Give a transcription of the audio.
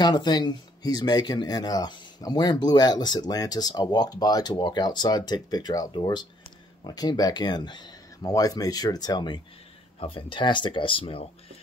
Kind of thing he's making, and I'm wearing Blue Atlas Atlantis. I walked by to walk outside, take the picture outdoors. When I came back in, my wife made sure to tell me how fantastic I smell.